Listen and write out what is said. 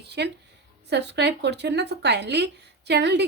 দেখছেন, সাবস্ক্রাইব করছেন না, তো কাইন্ডলি চ্যানেলটি।